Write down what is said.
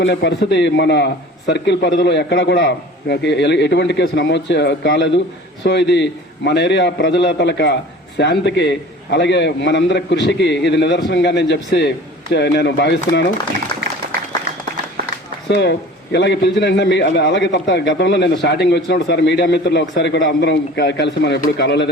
పరిస్థితి మన సర్కిల్ పరిధిలో ఎక్కడా కూడా ఎటువంటి కేసు నమోదు కాలేదు. సో ఇది మన ఏరియా ప్రజల తలక శాంతికి, అలాగే మనందరి కృషికి ఇది నిదర్శనంగా నేను చెప్పి నేను భావిస్తున్నాను. సో ఇలాగే పిలిచిన వెంటనే అలాగే తర్వాత గతంలో నేను స్టార్టింగ్ వచ్చినప్పుడు సార్ మీడియా మిత్రులు ఒకసారి కూడా అందరం కలిసి మనం ఎప్పుడు కలవలేదు.